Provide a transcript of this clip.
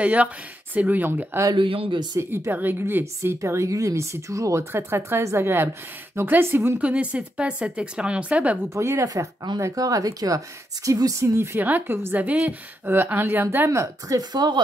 D'ailleurs, c'est le yang. Ah, le yang, c'est hyper régulier, mais c'est toujours très, très, très agréable. Donc là, si vous ne connaissez pas cette expérience-là, bah, vous pourriez la faire, hein, d'accord, avec ce qui vous signifiera que vous avez un lien d'âme très fort.